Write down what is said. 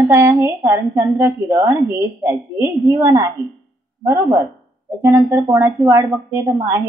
काय आहे? कारण चंद्रकिरण हेच त्याचे जीवन आहे, बरोबर. त्याच्यानंतर कोणाची वाट बघते? तर माहेर.